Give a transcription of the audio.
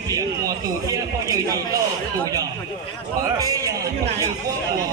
Muas tus thiab phooj ywg Yim Lauj tus yog. Khub peb yog phooj ywg Huab Muas.